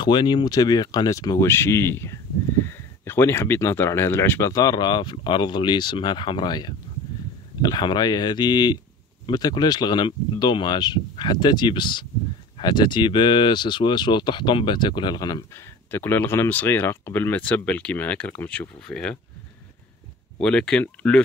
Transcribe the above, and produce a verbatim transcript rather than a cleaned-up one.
اخواني متابعي قناة مواشي، اخواني حبيت نهضر على هذه العشبة الضارة في الأرض اللي اسمها الحمراية. الحمراية هذه ما تاكلهاش الغنم، dommage، حتى تيبس حتى تيبس سوا سوا وتحطم باه تاكلها الغنم. تاكلها الغنم صغيرة قبل ما تسبل كيما هاك راكم تشوفوا فيها، ولكن le.